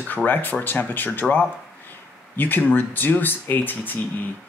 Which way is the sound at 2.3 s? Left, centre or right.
Left.